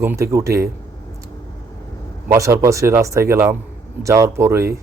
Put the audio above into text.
ঘুম থেকে উঠে বাসার পাশে রাস্তায় গেলাম। যাওয়ার পরে।